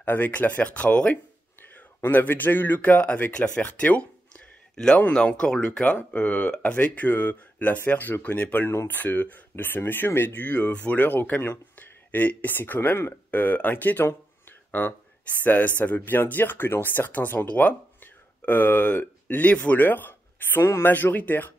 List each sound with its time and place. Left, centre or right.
0.0 s speech: left